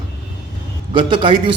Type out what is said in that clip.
गत काही दिवस.